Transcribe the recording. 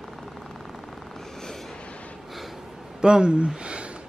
Boom.